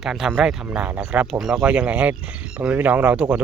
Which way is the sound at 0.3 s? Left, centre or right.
Right.